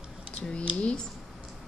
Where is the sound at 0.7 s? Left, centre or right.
Left.